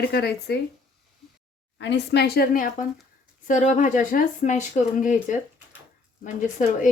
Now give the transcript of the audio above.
करायचे आणि स्मॅशरने आपण सर्व भाज्या अशा स्मॅश करून घ्यायच्यात, म्हणजे सर्व.